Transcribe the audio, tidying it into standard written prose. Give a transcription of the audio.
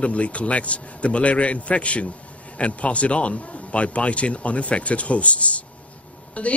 Randomly collect the malaria infection and pass it on by biting uninfected hosts. The